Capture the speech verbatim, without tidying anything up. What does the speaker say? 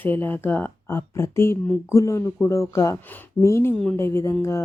లాగా ఆ ప్రతి ముగ్గులోను కూడా ఒక మీనింగ్ ఉండే విధంగా.